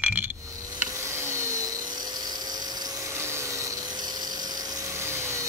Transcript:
(no speech)